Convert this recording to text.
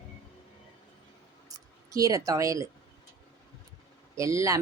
கீரை துவையல் எல்லாமே.